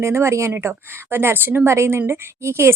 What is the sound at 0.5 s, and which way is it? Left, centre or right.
A woman's voice, right.